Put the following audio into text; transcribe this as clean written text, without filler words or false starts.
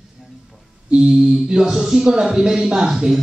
Y lo asocié con la primera imagen.